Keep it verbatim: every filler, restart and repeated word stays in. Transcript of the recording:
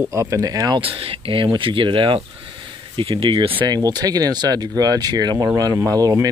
Up and out, and once you get it out, you can do your thing. We'll take it inside the garage here, and I'm gonna run my little mini.